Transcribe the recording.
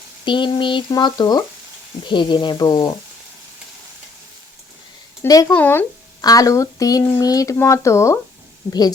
3 minute মতো ভেজে নেব। দেখুন, আলু 3 মিনিট মতো ভেজে।